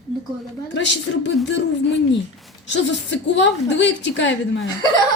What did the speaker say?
Ну, коли мене. Краще зроби диру в мені. Що, засцикував? Диви, як тікає від мене.